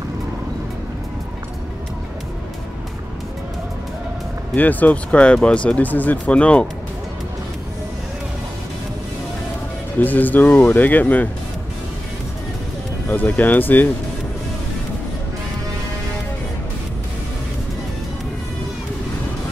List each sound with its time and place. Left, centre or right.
4.6 s speech: left
9.9 s speech: left
13.1 s speech: left